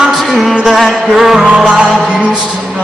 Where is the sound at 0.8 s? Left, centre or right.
Centre.